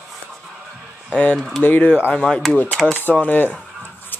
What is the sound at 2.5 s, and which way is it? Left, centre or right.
Speech, left.